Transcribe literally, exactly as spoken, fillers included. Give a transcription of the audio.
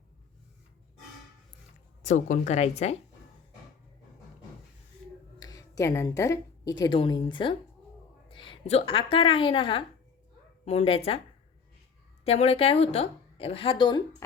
चौकोन करायचा आहे. त्यानंतर इथे दोन इंच जो आकार आहे ना हा मोंड्याचा, त्यामुळे काय होतं, हा दोन.